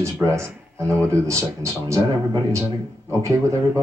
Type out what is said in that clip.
His breath, and then we'll do the second song. Is that everybody? Is that okay with everybody?